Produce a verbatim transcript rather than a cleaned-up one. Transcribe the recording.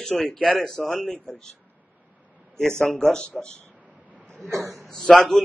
હોય ક્યારે સહન નહીં કરી શકે, એ સંઘર્ષ કરશે. સાધુ.